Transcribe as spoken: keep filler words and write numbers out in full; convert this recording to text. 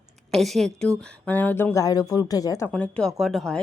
এসে একটু মানে একদম গায়ের ওপর উঠে যায়, তখন একটু অকওয়ার্ড হয়।